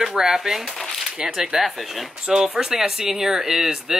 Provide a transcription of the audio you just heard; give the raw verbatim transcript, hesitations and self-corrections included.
Wrapping. Can't take that fishing. So first thing I see in here is this.